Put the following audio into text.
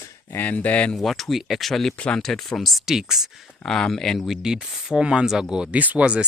And then what we actually planted from sticks, and we did 4 months ago. This was a